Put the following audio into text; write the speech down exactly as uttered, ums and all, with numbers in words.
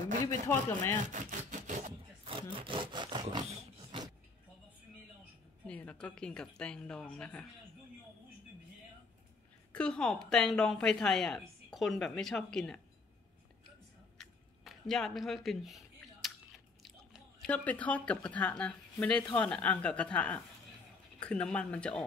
ไม่ได้ไปทอดกันไหมอ่ะ Of course. นี่แล้วก็กินกับแตงดองนะคะ คือหอบแตงดองไปไทยอ่ะ คนแบบไม่ชอบกินอ่ะ ญาติไม่ค่อยกินถ้าไปทอดกับกระทะนะ ไม่ได้ทอดอ่ะอังกับกระทะอ่ะ คือน้ำมันมันจะออก